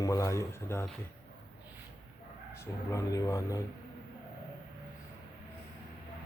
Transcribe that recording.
Malayo sa dati. Sobrang liwanag.